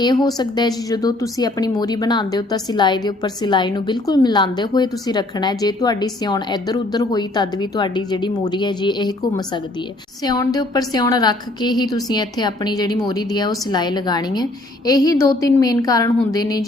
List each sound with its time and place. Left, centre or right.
0.0 s a woman's voice: centre